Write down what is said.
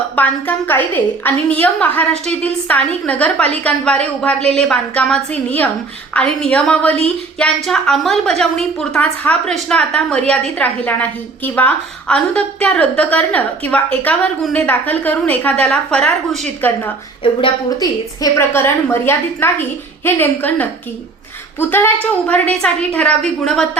बांधकाम कायदे आणि नियम, महाराष्ट्रातील स्थानिक नगरपालिकांद्वारे उभारलेले बांधकामाचे नियम आणि नियमावली यांच्या अंमलबजावणीपुरताच हा प्रश्न आता मर्यादित राहिला नाही किंवा अनुदत्त्या रद्द करणं किंवा एकावर गुन्हे दाखल करून एखाद्याला फरार घोषित करणं एवढ्यापुरतीच हे प्रकरण मर्यादित नाही, हे नेमकं नक्की. पुतळ्याच्या उभारणीसाठी ठराविक गुणवत्ता.